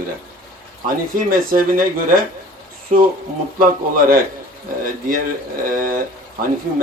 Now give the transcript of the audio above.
Göre. Hanefi mezhebine göre su mutlak olarak diğer Hanefi